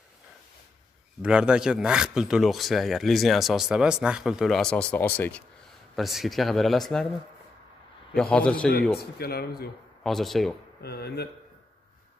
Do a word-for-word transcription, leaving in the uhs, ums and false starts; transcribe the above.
Bularda, aka, naqd pul to'lov qilsak agar, lizing asosida emas, naqd pul to'lov asosida olsak, bir скидка qilib bera olasizlarmi? Yo hozircha yo'q? Скидка larimiz yo'q. Hozircha yo'q. Ha, endi.